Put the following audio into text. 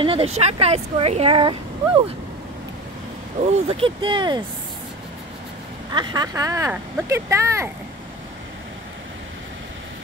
Another Sharkeye score here. Woo! Oh, look at this. Ah ha ha. Look at that.